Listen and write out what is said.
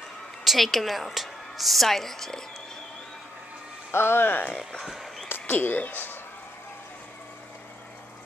Take him out silently. Alright, let's do this.